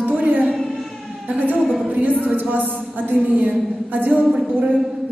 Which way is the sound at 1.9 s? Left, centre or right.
Right.